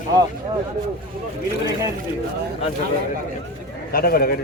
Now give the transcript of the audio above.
কাটা।